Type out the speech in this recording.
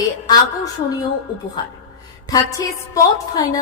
আকর্ষণীয় উপহার থাকছে, স্পট ফাইনাল।